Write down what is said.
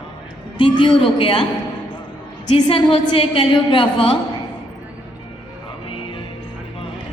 দ্বিতীয় রোকেয়া। জিসান হচ্ছে ক্যালিওগ্রাফার।